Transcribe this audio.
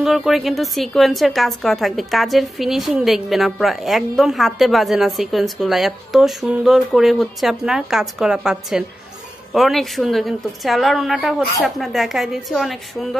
সুন্দর করে কিন্তু সিকোয়েন্সের কাজ করা থাকবে। কাজের ফিনিশিং দেখবেন আপনারা, একদম হাতে বাজে না সিকোয়েন্সগুলো, এত সুন্দর করে হচ্ছে আপনার কাজ করা পাচ্ছেন, অনেক সুন্দর কিন্তু। সালোয়ার ওড়নাটা হচ্ছে আপনার দেখাই দিচ্ছি, অনেক সুন্দর।